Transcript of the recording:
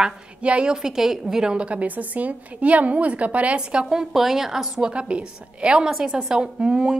E aí eu fiquei virando a cabeça assim, e a música parece que acompanha a sua cabeça. É uma sensação muito